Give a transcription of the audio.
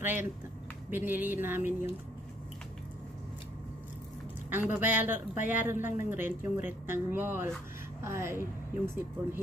Rent. Binili namin yung ang babayaran lang ng rent, yung rent ng mall ay yung sipon.